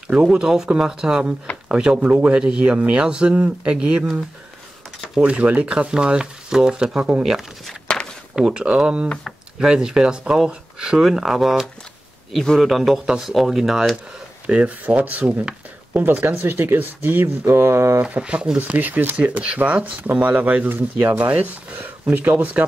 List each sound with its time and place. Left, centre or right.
0.3 s speech: centre
2.0 s speech: right
3.3 s speech: right
3.7 s speech: centre
5.2 s speech: right
7.9 s a sound: left
8.5 s a man's voice: centre
13.3 s speech: centre
14.4 s speech: right
18.2 s speech: right
18.6 s speech: right